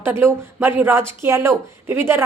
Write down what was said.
డాక్టర్లు మరియు రాజకీయాల్లో వివిధ.